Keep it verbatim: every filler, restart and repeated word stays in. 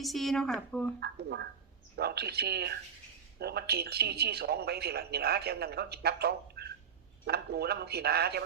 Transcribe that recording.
สี่เนาะค่ะปู สองสี่สี่ แล้วมันจีสี่สี่สองไปสิละนี่นะเทียมนั่นเขาจับสอง น้ำกูน้ำมันที่นะเทียม